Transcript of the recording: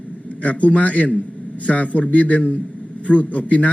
Kumain sa forbidden fruit o.